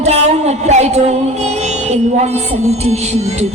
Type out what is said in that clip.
Down at thy door in one salutation to.